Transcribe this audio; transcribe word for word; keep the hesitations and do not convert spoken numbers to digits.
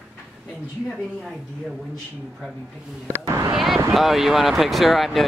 And do you have any idea when she would probably be picking it up? Oh, you want a picture? I'm doing.